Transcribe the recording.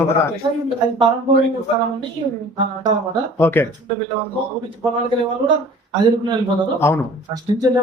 అది పారంపర్య స్థలం అని అంటారు అనమాట. ఓకే. ఊరి నుంచి పొలాలకి వెళ్ళే వాళ్ళు కూడా అది వెళ్ళిపోతారు. అవును. ఫస్ట్ నుంచి వెళ్ళే.